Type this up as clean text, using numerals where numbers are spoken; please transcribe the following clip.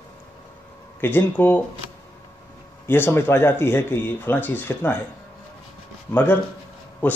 कि जिनको ये समझ तो आ जाती है कि ये फ़लाँ चीज़ फितना है, मगर।